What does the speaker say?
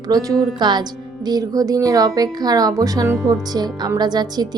প্রচুর কাজ। দীর্ঘদিনের অপেক্ষার অবসান ঘটছে। আমরা যাচ্ছি।